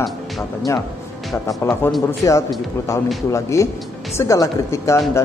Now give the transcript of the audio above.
Katanya. Kata pelakon berusia 70 tahun itu lagi, segala kritikan dan